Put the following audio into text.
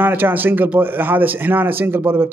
كان single، هذا هنا single.